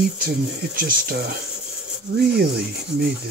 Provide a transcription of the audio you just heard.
And it just really made